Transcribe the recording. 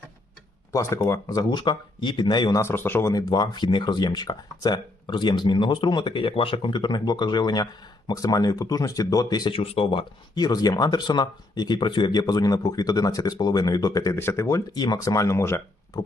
Пластикова заглушка, і під нею у нас розташовані два вхідних роз'ємчика. Це роз'єм змінного струму, такий як в ваших комп'ютерних блоках живлення, максимальної потужності до 1100 Вт. І роз'єм Андерсона, який працює в діапазоні напруг від 11,5 до 50 вольт і максимально може